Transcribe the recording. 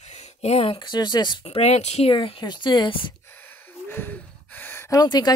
Yeah, because there's this branch here. There's this. I don't think I